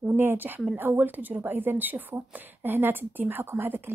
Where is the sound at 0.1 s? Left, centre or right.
Right.